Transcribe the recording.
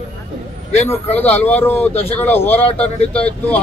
ಏನು ಕಳೆದ ಹಲವಾರು ದಶಕಗಳ ಹೋರಾಟ ನಡೀತಾ ಇತ್ತು.